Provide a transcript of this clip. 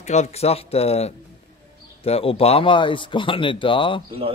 Gerade gesagt, der Obama ist gar nicht da.